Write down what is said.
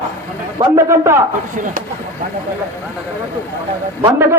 బండకంట.